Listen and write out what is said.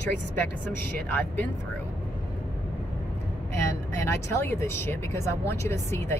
Traces back to some shit I've been through. And I tell you this shit because I want you to see that